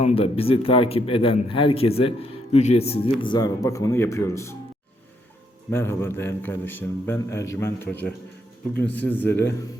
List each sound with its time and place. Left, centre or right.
0.0 s a man's voice: left
5.7 s a man's voice: centre